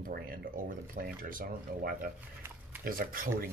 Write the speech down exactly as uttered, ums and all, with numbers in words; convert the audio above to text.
Brand over the Planters. I don't know why the there's a coating.